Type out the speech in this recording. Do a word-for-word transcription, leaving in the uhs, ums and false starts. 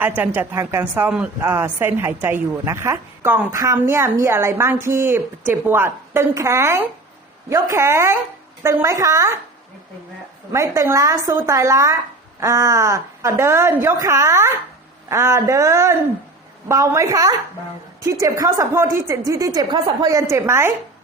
อาจารย์จะทำการซ่อมเออเส้นหายใจอยู่นะคะ กล่องทำเนี่ยมีอะไรบ้างที่เจ็บปวด ตึงแข็ง ยกแข็ง ตึงไหมคะ ไม่ตึงแล้ว ไม่ตึงละสู้ตายละอ่าเดินยกขาอ่าเดิน เบาไหมคะ เบา ที่เจ็บเข้าสะโพกที่เจ็บที่ที่เจ็บเข้าสะโพกยังเจ็บไหม